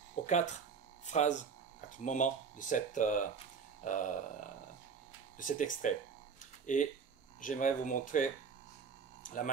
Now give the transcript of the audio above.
Aux quatre phrases, quatre moments de cet extrait. Et j'aimerais vous montrer la